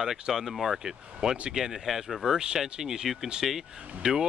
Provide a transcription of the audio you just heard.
Products on the market. Once again, it has reverse sensing, as you can see, dual.